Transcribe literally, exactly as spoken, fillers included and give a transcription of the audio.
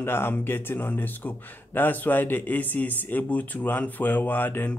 That I'm getting on the scope. That's why the A C is able to run for a while, then.